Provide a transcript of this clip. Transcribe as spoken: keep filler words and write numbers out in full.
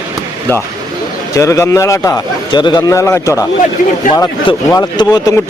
ഇതാ ചെറുകന്നേളാട്ടാ, ചെറുകന്നേള കച്ചവടാ. വളത്ത് വളത്ത് പോത്തും കുട്ടി.